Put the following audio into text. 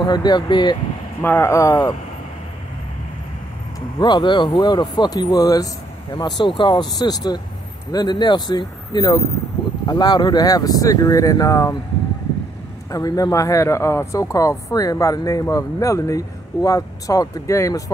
Her deathbed, my brother, or whoever the fuck he was, and my so-called sister, Linda Nelson, you know, allowed her to have a cigarette. And I remember I had a so-called friend by the name of Melanie, who I taught the game as far.